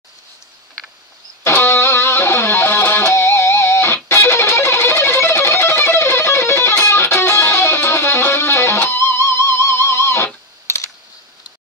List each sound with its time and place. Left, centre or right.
1.4 s music: left